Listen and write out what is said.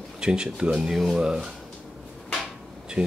Change it to a new, change.